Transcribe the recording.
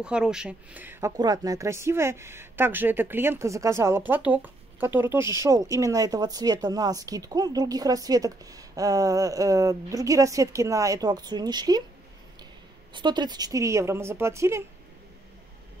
Хороший, аккуратная, красивая. Также эта клиентка заказала платок, который тоже шел именно этого цвета на скидку. Других расцветок, другие расцветки на эту акцию не шли. 134 евро мы заплатили.